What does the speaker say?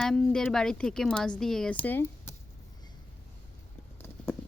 দের বাড়ি থেকে মাছ দিয়ে গেছে।